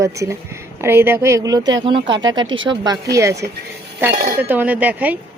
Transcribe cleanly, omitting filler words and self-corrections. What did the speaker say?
পারছি না। আর এই দেখো, এগুলো তো এখনও কাটাকাটি সব বাকি আছে, তার সাথে তোমাদের দেখাই।